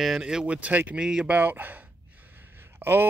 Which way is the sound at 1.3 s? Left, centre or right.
Right.